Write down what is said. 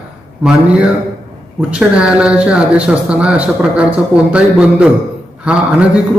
माननीय उच्च न्यायालयाचे आदेश असताना अशा प्रकारचा कोणताही बंद हा अनधिकृत.